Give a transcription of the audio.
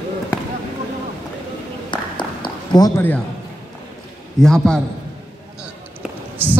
बहुत बढ़िया। यहाँ पर।